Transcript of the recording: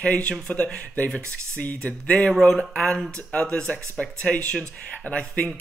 Occasion for them. They've exceeded their own and others' expectations, and I think